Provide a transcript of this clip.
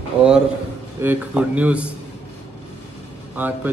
और एक good news, 8 बजे।